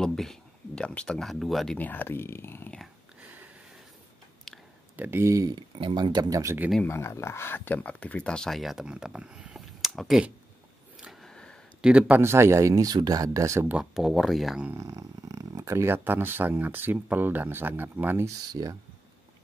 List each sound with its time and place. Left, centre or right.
0.0 s speech: centre
1.8 s speech: left
4.9 s speech: right
5.2 s speech: right
5.5 s speech: right
6.3 s speech: right
6.9 s speech: left; by 8.8 s centre
8.8 s speech: centre
11.0 s a sound: centre
12.1 s speech: right
13.9 s speech: centre
14.8 s speech: right
18.5 s speech: right